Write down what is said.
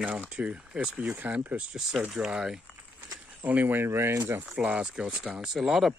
Now to SBU campus, just so dry. Only when it rains and floods goes down. So a lot of